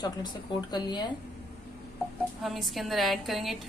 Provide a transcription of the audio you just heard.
Chocolate से coat कर लिया है। हम इसके अंदर ऐड करेंगे।